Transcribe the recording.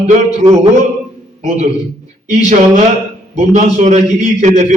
Dört ruhu budur. İnşallah bundan sonraki ilk hedefi.